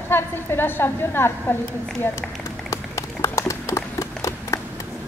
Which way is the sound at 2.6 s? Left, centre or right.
Left.